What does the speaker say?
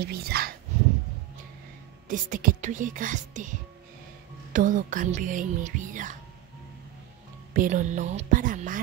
Vida. Desde que tú llegaste, todo cambió en mi vida, pero no para mal.